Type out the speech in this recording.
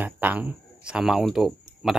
Batang sama untuk.